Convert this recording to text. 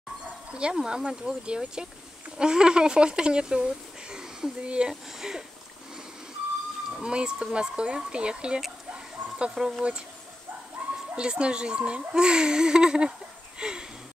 Я мама двух девочек. Вот они тут, две. Мы из Подмосковья приехали попробовать лесной жизни.